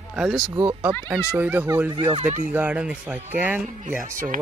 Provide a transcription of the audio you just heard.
I'll just go up and show you the whole view of the tea garden if I can. Yeah, so.